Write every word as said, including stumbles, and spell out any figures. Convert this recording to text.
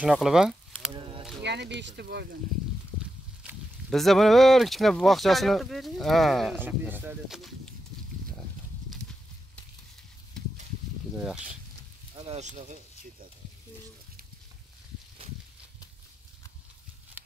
Shunaqa qilib, ha? Yana beshta bog'lanadi. Bizda buni bir kichkina bog'chasini, ha, juda yaxshi. Ana shunaqa ketadi.